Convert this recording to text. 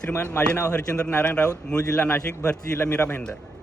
श्रीमान, माझे नाव हरिश्चंद्र नारायण राऊत, मूळ जिल्हा नाशिक, भरती जिल्हा मीरा भाईंदर.